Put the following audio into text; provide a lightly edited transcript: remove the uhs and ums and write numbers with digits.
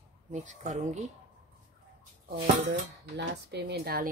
Mix करूँगी। और last पे मैं डालें।